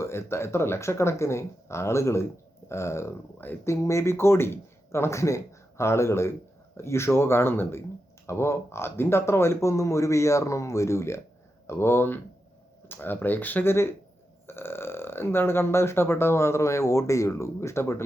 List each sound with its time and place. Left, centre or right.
0.0 s speech: left